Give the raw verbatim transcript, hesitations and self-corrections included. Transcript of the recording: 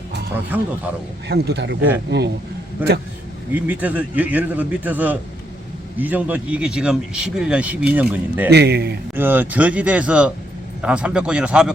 그리고 향도 다르고. 향도 다르고. 네. 어. 그래. 자. 이 밑에서 예- 예를 들어 밑에서 이 정도 이게 지금 십일 년, 십이 년근인데 예. 어, 저지대에서 한 삼백 고지나 사백.